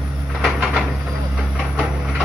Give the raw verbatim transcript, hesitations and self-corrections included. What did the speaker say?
(no speech)